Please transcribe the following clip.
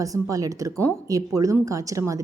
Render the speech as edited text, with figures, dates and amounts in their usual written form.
பசும்பால் எடுத்திருக்கோம். எப்பொழுதும் காய்ச்சுற மாதிரி.